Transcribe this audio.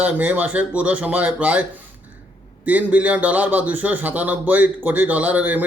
মে মাসের পুরো সময় প্রায় 3 বিলিয়ন ডলার বা 297 কোটি ডলারের।